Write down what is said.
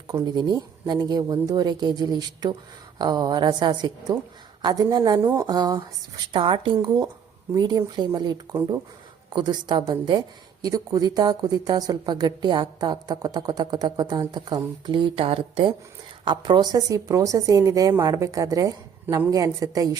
ಇಟ್ಕೊಂಡಿದ್ದೀನಿ. ನನಗೆ 1.5 ಕೆಜಿಲಿ ಇಷ್ಟು ರಸ ಸಿಕ್ತು. ಅದನ್ನು ನಾನು ಸ್ಟಾರ್ಟಿಂಗು ಮೀಡಿಯಮ್ ಫ್ಲೇಮಲ್ಲಿ ಇಟ್ಕೊಂಡು ಕುದಿಸ್ತಾ ಬಂದೆ. ಇದು ಕುದಿತಾ ಕುದಿತಾ ಸ್ವಲ್ಪ ಗಟ್ಟಿ ಆಗ್ತಾ ಆಗ್ತಾ ಕೊತ ಕೊತ ಕೊತ ಕೊತ ಅಂತ ಕಂಪ್ಲೀಟ್ ಆರುತ್ತೆ. ಈ ಪ್ರೋಸೆಸ್ ಏನಿದೆ, ಮಾಡಬೇಕಾದ್ರೆ ನಮಗೆ ಅನಿಸುತ್ತೆ.